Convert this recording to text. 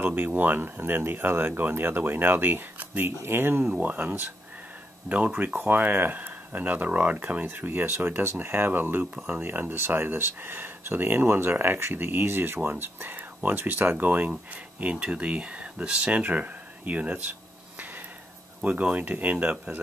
That'll be one, and then the other going the other way. Now the end ones don't require another rod coming through here, so it doesn't have a loop on the underside of this. So the end ones are actually the easiest ones. Once we start going into the center units, we're going to end up, as